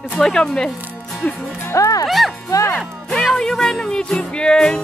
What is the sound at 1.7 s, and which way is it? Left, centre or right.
Speech, left.